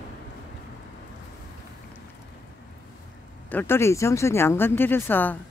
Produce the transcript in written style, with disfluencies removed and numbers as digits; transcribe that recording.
똘똘이 점순이 안 건드려서.